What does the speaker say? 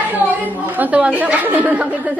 Ang tuwa siya kasi ngayon lang kita.